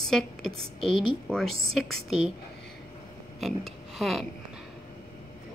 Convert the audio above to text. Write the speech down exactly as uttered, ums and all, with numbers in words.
Six, it's eighty or sixty and ten.